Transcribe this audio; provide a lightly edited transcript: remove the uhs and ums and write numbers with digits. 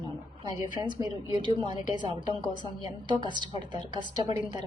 My dear friends, మీరు YouTube monetise అవ్వటం కోసం ఎంతో కష్టపడతారు. కష్టపడిన తర్వాత.